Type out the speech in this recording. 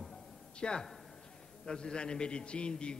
Tja, das ist eine Medizin, die